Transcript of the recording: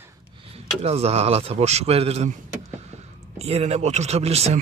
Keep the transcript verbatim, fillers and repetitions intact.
Biraz daha halata boşluk verdirdim. Yerine oturtabilirsem.